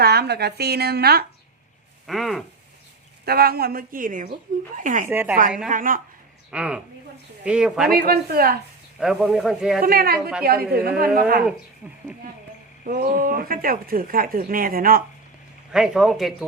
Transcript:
3 แล้วก็ 41 เนาะ แต่ว่างวดเมื่อกี้เนี่ยบ่ให้ เสียดายเนาะ ฝันคักเนาะ ตีฝัน บ่มีคนเชื่อ เออ บ่มีคนเชื่อ คุณแม่ร้านก๋วยเตี๋ยวนี่ถืกนำเพิ่นบ่ค่ะ โอ้ เขาเจ้าถืกคักถืกแน่แท้เนาะ ให้ 270